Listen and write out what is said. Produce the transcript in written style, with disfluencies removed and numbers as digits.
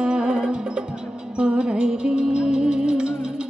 পরাইলি।